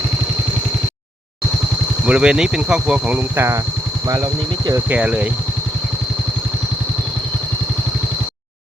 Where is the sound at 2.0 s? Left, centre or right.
Centre.